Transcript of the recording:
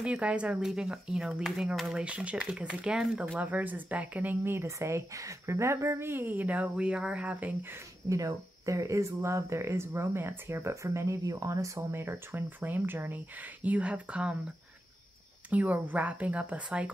You guys are leaving, you know, leaving a relationship because, again, the Lovers is beckoning me to say, remember me, you know, we are having, you know, there is love, there is romance here. But for many of you on a soulmate or twin flame journey, you have come, you are wrapping up a cycle.